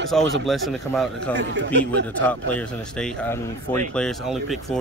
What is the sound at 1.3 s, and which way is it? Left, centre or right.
Speech, right.